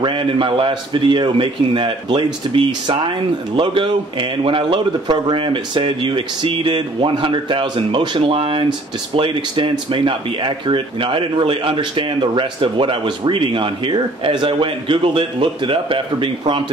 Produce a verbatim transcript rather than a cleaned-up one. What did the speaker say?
Ran in my last video making that Blades to Be sign and logo, and when I loaded the program it said you exceeded one hundred thousand motion lines, displayed extents may not be accurate. You know, I didn't really understand the rest of what I was reading on here. As I went, Googled it, looked it up after being prompted